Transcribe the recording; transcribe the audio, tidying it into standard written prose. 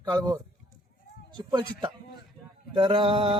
काळभोर चिप्पल चित्ता. तर.